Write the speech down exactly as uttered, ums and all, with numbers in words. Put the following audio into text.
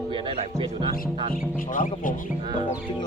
เกวียนได้หลายเกวียนอยู่นะท่าน ขอรับกับผม อ่า ผมจึง